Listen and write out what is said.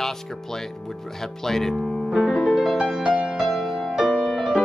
Oscar would have played it.